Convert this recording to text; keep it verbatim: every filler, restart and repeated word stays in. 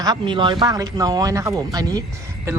นะครับ มีรอยบ้างเล็กน้อยนะครับผมอันนี้เป็น